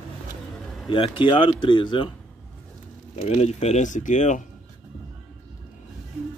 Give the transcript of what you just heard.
E aqui aro 13, ó. Tá vendo a diferença aqui, ó?